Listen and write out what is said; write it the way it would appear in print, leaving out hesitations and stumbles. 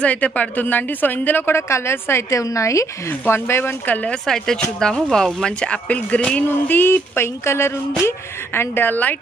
అయితే పడుతుందండి. సో ఇందులో కూడా కలర్స్ అయితే ఉన్నాయి. One by one colours అయితే చూద్దాము. వావ్, మంచి యాపిల్ గ్రీన్ ఉంది, పింక్ కలర్ ఉంది అండ్ లైట్.